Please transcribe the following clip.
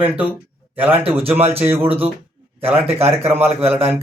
ఎలాంటి ఉద్యమాలు చేయకూడదు, ఎలాంటి కార్యక్రమాలకు వెళ్ళడానికి.